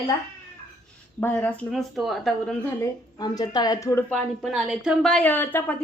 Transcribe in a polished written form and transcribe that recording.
बाहेर असलं मस्त वातावरण झाले. आमच्या तळ्यात थोडं पाणी पण आलंय. थंबाय चपाती.